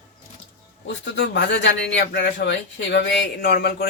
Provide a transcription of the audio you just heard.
পোস্ত তো ভাজা জানেনই আপনারা সবাই, সেইভাবে নর্মাল করে।